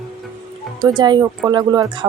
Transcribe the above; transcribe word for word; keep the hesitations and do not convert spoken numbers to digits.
তো যাই হোক, কলাগুলো আর খাওয়া।